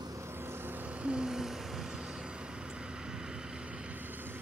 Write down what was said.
(no speech)